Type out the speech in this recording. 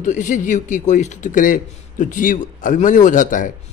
तो इसी जीव की कोई स्तुति करे तो जीव अभिमानी हो जाता है।